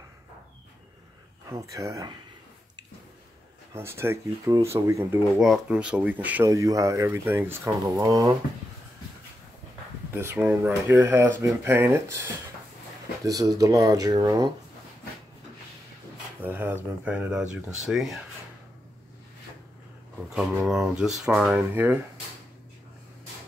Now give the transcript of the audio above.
Okay. Let's take you through so we can do a walkthrough so we can show you how everything is coming along. This room right here has been painted. This is the laundry room. That has been painted, as you can see. We're coming along just fine here.